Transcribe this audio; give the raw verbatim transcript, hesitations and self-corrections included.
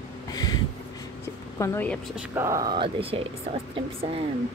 Się pokonuje przeszkody, się jest ostrym psem.